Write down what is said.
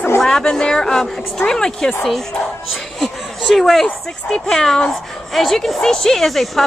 Some lab in there, extremely kissy. She weighs 60 pounds. As you can see, she is a pup.